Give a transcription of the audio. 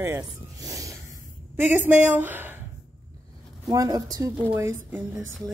Biggest male, one of two boys in this litter.